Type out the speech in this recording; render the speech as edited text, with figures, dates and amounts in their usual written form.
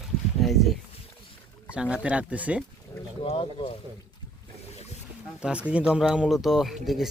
এই যে চাঙ্গাতে রাখতেছে। তো আজকে কিন্তু আমরা মূলত দেখেছি।